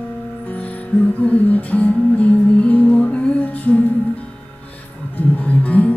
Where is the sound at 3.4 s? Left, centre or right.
Left.